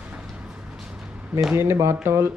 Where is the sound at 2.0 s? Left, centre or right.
Right.